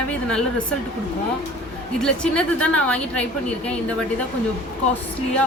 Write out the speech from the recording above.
இது நல்ல ரிசல்ட் கொடுக்கும். இதில் சின்னது தான் நான் வாங்கி ட்ரை பண்ணியிருக்கேன். இந்த வாட்டி தான் கொஞ்சம் காஸ்ட்லியாக.